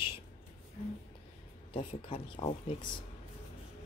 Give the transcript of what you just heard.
Dafür kann ich auch nichts.